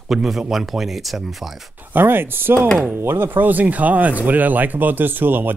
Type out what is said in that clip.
would move at 1.875. All right, so what are the pros and cons? What did I like about this tool and what